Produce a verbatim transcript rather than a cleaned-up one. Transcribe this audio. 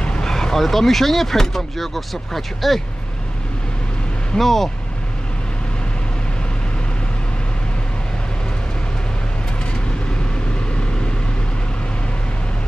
Ale to mi się nie pchaj tam, gdzie go chcę pchać. Ej! No!